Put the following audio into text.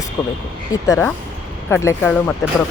ಬೇಯಿಸ್ಕೋಬೇಕು. ಈ ಥರ ಕಡಲೆಕಾಳು ಮತ್ತು.